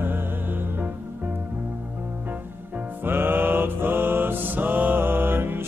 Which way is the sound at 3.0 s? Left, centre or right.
Right.